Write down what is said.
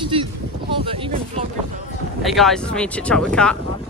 Hold it, you can vlog yourself. Hey guys, it's me, Chit Chat with Cat.